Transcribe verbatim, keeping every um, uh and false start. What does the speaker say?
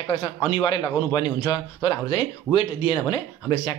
अनिवार्य लगाउनु पर्ने हुन्छ। तर हाम्रो चाहिँ वेट दिएन भने हामीले।